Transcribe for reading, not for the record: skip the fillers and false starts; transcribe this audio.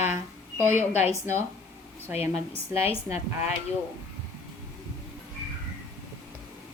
Toyo guys, no? So, ayan, mag-slice na tayo.